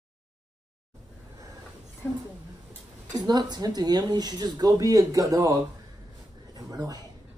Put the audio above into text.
He's tempting him. He's not tempting him. He should just go be a good dog and run away.